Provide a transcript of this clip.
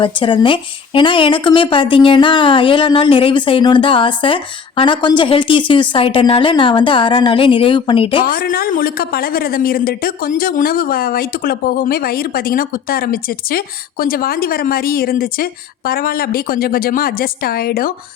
வச்சுருந்தேன். ஏன்னா எனக்குமே பார்த்தீங்கன்னா 7ஆம் நாள் நிறைவு செய்யணும்னு தான் ஆசை. ஆனால் கொஞ்சம் ஹெல்த் இஷ்யூஸ் ஆகிட்டனால நான் வந்து 6ஆம் நாளே நிறைவு பண்ணிட்டேன். 6 நாள் முழுக்க பழவிரதம் இருந்துட்டு கொஞ்சம் உணவு வயிற்றுக்குள்ளே போகவுமே வயிறு பார்த்திங்கன்னா குத்த ஆரம்பிச்சிருச்சு. கொஞ்சம் வாந்தி வர மாதிரி இருந்துச்சு. பரவாயில்ல, அப்படியே கொஞ்சம் கொஞ்சமாக அட்ஜஸ்ட் ஆகிடும்.